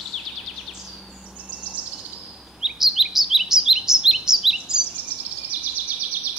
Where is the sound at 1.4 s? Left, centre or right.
Right.